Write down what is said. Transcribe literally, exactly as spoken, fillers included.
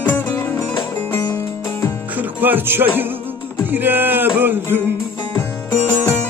Kırk parçayı bire böldüm.